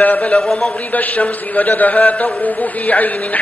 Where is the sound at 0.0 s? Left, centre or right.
Left.